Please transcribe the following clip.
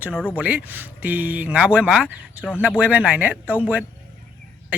ကျွန်တော်တို့ပေါ့လေဒီ၅ပွဲမှာကျွန်တော်2ပွဲပဲနိုင်တယ်3ပွဲ။